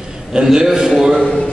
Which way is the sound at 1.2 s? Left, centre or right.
Centre.